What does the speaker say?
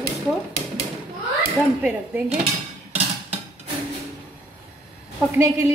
इसको दम पे रख देंगे पकने के लिए।